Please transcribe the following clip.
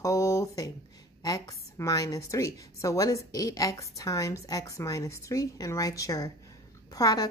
Whole thing, x minus 3. So what is 8x times x minus 3? And write your product.